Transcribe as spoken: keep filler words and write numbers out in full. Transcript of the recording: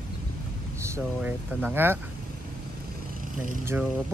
So eto na nga. Medyo